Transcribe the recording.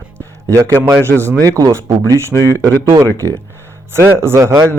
яке майже зникло з публічної риторики. Це загальне.